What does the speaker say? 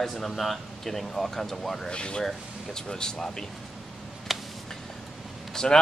And I'm not getting all kinds of water everywhere. It gets really sloppy. So now